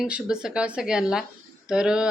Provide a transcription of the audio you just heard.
शुभ सकाळ सगळ्यांना. तर.